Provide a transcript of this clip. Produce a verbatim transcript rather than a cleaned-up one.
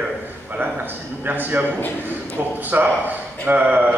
Voilà, merci, merci à vous pour tout ça. Euh,